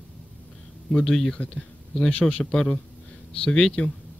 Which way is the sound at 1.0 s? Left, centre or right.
Centre.